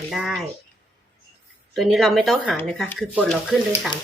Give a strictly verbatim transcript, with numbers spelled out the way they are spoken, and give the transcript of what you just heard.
ได้ ตัวนี้เราไม่ต้องหาเลยค่ะ คือกดเราขึ้นเลย